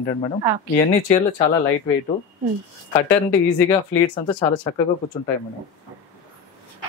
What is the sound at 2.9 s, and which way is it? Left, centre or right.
Speech, centre.